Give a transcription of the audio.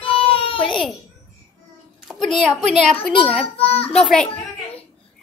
Apa ni? Apa ni? Apa ni? Apa ni? No flag.